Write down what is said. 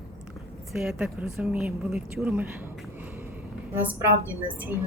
Це, я так розумію, були тюрми. Насправді на цій